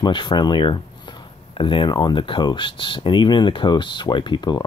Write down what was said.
Much friendlier than on the coasts. And even in the coasts, white people